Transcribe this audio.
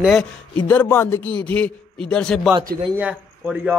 ने इधर बंद की थी, इधर से बच गई हैं। और यार।